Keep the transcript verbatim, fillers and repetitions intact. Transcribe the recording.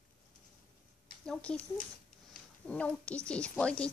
No kisses? No kisses for the